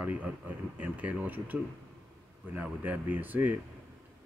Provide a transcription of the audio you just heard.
A MK Ultra too. But now with that being said,